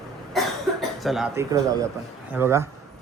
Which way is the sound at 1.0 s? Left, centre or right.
Centre.